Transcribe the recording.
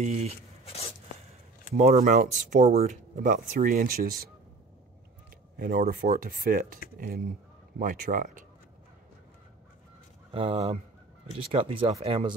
The motor mounts forward about 3 inches in order for it to fit in my truck. I just got these off Amazon.